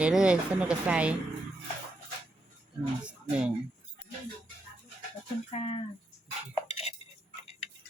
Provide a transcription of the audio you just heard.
ได้เลย สนุกก็ใส่ หนึ่ง ขอบคุณค่ะ